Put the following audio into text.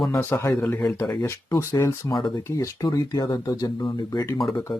ಸಹ ಇದರಲ್ಲಿ ಹೇಳ್ತಾರೆ. ಎಷ್ಟು ಸೇಲ್ಸ್ ಮಾಡೋದಕ್ಕೆ ಎಷ್ಟು ರೀತಿಯಾದಂತಹ ಜನರನ್ನು ನೀವು ಭೇಟಿ ಮಾಡಬೇಕಾಗುತ್ತೆ.